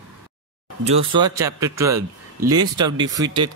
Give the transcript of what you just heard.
Joshua chapter 12. List of defeated